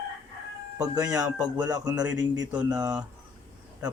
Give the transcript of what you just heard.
Pag ganyan, pag wala kang narinig dito na.